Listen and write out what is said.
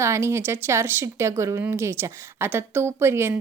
आणि ह्याच्या 4 शिट्ट्या करून घ्यायच्या. आता तोपर्यंत.